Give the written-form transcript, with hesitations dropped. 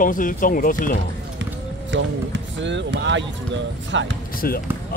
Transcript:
公司中午都吃什么？中午吃我们阿姨煮的菜。是。